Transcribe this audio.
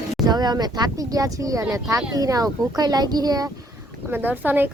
હવે અમે થાકી ગયા છીએ અને થાકીને હવે ભૂખાઈ લાગી છે. અમે દર્શન.